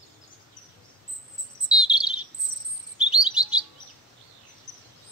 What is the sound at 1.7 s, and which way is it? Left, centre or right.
Chirp, centre.